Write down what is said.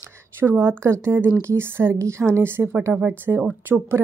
शुरुआत करते हैं दिन की सरगी खाने से फटाफट से, और चुप।